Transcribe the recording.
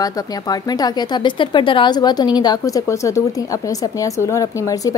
बाद वो अपने अपार्टमेंट आ गया था। बिस्तर पर दराज हुआ तो नींद आंखों से कोसों दूर थी। अपने उसे अपने असूलों और अपनी मर्जी पर।